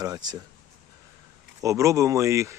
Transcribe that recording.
Гратися. Обробимо їх.